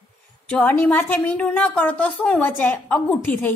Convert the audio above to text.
જો અની માથે મીંડું ન કરો તો શું વચાય? અગુઠી થઈ.